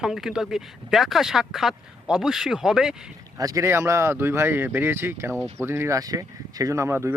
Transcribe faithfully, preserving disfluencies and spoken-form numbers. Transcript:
সঙ্গে কিন্তু আজকে দেখা সাক্ষাৎ অবশ্যই হবে। আজকের এই আমরা দুই ভাই বেরিয়েছি, কেন প্রতিনিধিরা আসছে সেই জন্য আমরা দুই।